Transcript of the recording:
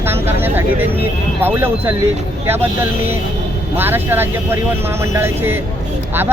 काम करण्यासाठी त्यांनी पावलं उचलली, त्याबद्दल मी महाराष्ट्र राज्य परिवहन महामंडळाचे आभार.